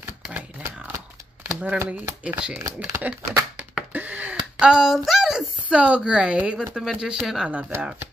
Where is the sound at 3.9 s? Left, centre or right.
Right.